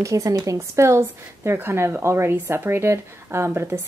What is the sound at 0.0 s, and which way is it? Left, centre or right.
Speech, right.